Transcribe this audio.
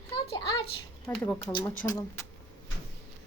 Hadi aç. Hadi bakalım açalım.